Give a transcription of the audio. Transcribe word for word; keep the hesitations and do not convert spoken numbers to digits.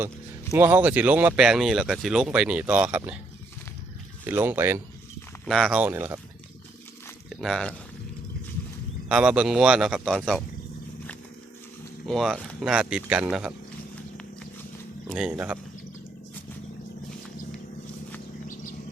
งัวเฮาก็สิลงมาแปลงนี่แล้วก็สิลงไปนี่ต่อครับเนี่ย สิลงไป หน้าเฮานี่แหละครับ เฮ็ดหน้าแล้ว พามาเบิ่งงัวนะครับ ตอนเช้า งัวหน้าติดกันนะครับ นี่นะครับ